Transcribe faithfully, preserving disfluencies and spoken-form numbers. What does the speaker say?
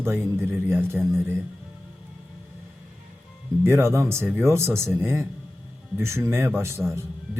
Da indirir yelkenleri. Bir adam seviyorsa seni, düşünmeye başlar.